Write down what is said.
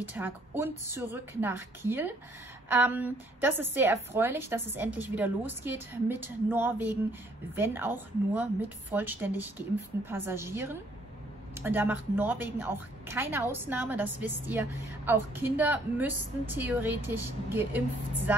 Tag und zurück nach Kiel. Das ist sehr erfreulich, dass es endlich wieder losgeht mit Norwegen, wenn auch nur mit vollständig geimpften Passagieren. Und da macht Norwegen auch keine Ausnahme, das wisst ihr, auch Kinder müssten theoretisch geimpft sein.